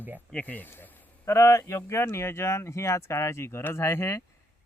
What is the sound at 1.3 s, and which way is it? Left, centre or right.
Speech, left.